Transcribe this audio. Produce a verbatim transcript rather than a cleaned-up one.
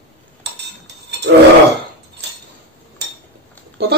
पता।